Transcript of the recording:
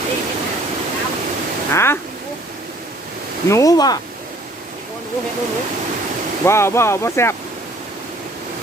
ฮะ หนูบ่ บ่แซ่บ